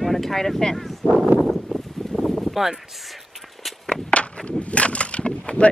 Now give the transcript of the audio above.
Want to tie the fence. Months. But